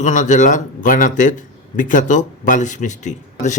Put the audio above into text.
জেলার গয়নাতের বিখ্যাত বালিশ মিষ্টি।